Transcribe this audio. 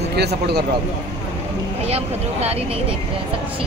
किसे सपोर्ट कर रहे हो आप? भैया हम खतरों खिलाड़ी नहीं देखते हैं सच्ची।